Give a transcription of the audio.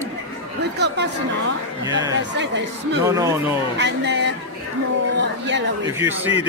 We've got butternut, but they say they're smooth. No. And they're more yellowy. If you see.